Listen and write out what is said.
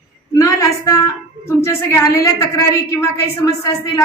न लाजता तुमच्या सगळ्या आलेल्या तक्रारी किंवा काही समस्या असतील.